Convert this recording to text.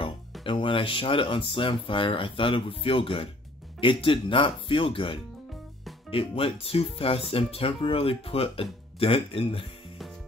And when I shot it on Slamfire, I thought it would feel good. It did not feel good. It went too fast and temporarily put a dent in the...